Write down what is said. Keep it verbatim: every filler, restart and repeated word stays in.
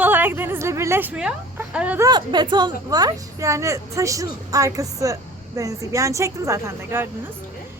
Olarak denizle birleşmiyor. Arada beton var. Yani taşın arkası deniz gibi. Yani çektim zaten de gördünüz.